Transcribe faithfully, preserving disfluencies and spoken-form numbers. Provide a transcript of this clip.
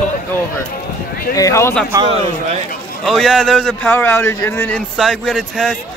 Go over. Hey, how was that power outage, right? Oh yeah, there was a power outage, and then in psych we had a test.